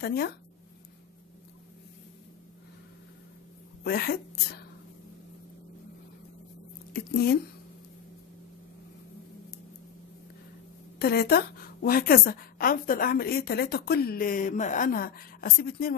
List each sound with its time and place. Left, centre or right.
0.0 s a woman's voice: left
3.8 s a woman's voice: left
6.9 s speech: left
11.0 s a woman's voice: left